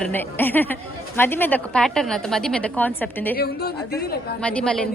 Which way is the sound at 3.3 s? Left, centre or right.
Left.